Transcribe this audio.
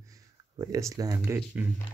अब यसलाई हामीले।